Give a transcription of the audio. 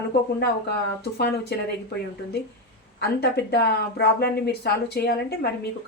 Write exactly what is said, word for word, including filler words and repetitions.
అనుకోకుండా ఒక తుఫాను చెలరేగిపోయి ఉంటుంది. అంత పెద్ద ప్రాబ్లాన్ని మీరు సాల్వ్ చేయాలంటే మరి మీకు.